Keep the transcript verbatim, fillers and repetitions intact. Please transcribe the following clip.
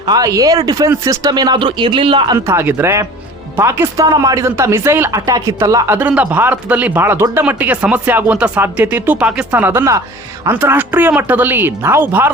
ಆ air defence system ಏನಾದರೂ ಇರಲಿಲ್ಲ ಅಂತ ಆಗಿದ್ರೆ, ಪಾಕಿಸ್ತಾನ ಮಾಡಿದಂಥ ಮಿಸೈಲ್ ಅಟ್ಯಾಕ್ ಇತ್ತಲ್ಲ, ಅದರಿಂದ ಭಾರತದಲ್ಲಿ ಬಹಳ ದೊಡ್ಡ ಮಟ್ಟಿಗೆ ಸಮಸ್ಯೆ ಆಗುವಂತ ಸಾಧ್ಯತೆ ಇತ್ತು. ಪಾಕಿಸ್ತಾನ ಅದನ್ನ ಅಂತಾರಾಷ್ಟ್ರೀಯ ಮಟ್ಟದಲ್ಲಿ ನಾವು ಭಾರತ.